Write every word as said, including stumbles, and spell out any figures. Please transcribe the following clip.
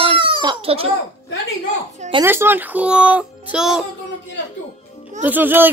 Stop touching. And this one's cool too. This one's really